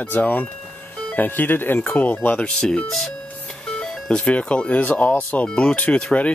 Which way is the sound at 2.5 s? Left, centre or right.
Centre.